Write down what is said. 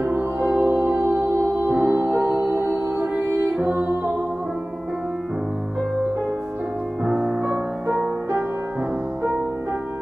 (no speech)